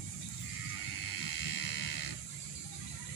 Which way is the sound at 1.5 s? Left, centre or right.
Left.